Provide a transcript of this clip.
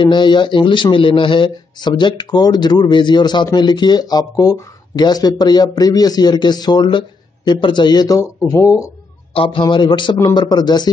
लेना है या इंग्लिश में लेना है, सब्जेक्ट कोड जरूर भेजिए और साथ में लिखिए आपको गैस पेपर या प्रीवियस ईयर के सोल्ड पेपर चाहिए, तो वो आप हमारे व्हाट्सएप नंबर पर जैसे।